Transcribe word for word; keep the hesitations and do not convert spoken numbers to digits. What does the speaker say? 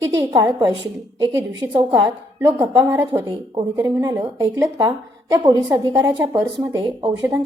किती काळ पळशील? एके दिवशी चौकात लोक गप्पा मारत होते. कोणीतरी म्हणालं, ऐकलत का, त्या पोलीस अधिकाऱ्याच्या पर्समध्ये औषधांच्या.